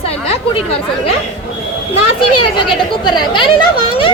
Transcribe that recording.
இல்ல, கூட்டிட்டு வர சொல்லுங்க. நான் சீனியர் அட்வொகேட்டை கூப்பிடுறேன். வேணும்னா வாங்க.